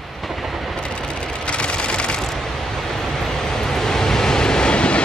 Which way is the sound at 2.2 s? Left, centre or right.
Centre.